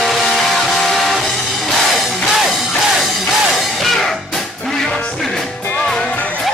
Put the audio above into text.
New York City.